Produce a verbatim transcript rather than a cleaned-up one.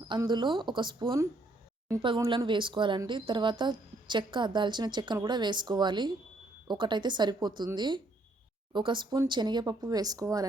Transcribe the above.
అందులో ఒక స్పూన్ మినపగుండ్లను వేసుకోవాలండి. తర్వాత చెక్క, దాల్చిన చెక్కను కూడా వేసుకోవాలి. ఒకటైతే సరిపోతుంది. ఒక స్పూన్ శనగపప్పు వేసుకోవాలి.